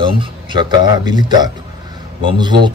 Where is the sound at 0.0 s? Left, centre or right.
Centre.